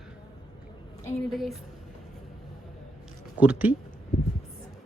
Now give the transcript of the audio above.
എങ്ങനെയുണ്ട് ഗൈസ്? കുർത്തി.